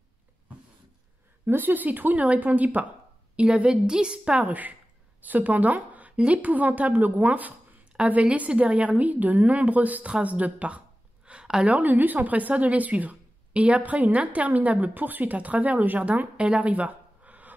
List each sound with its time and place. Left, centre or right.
1.4 s a woman's voice: right; by 4.5 s centre
4.5 s a woman's voice: right
11.2 s a sound: centre
11.7 s speech: right